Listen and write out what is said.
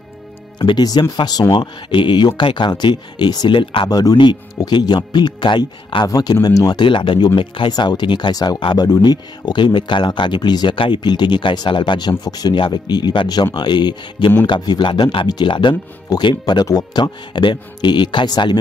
Men dezyèm fason an, yon kay ka ante, se lè l abandone, ok, gen anpil kay, avan ke nou menm nou antre ladann yo, mèt kay sa yo te gen kay sa yo abandone, ok, mèt kay lan ka gen plizyè kay, epi li te gen kay sa la, li pa t janm fonksyone avèk li, li pa t janm gen moun k ap viv ladann, abite ladann, ok, pandan twòp tan, enben, kay sa li menm.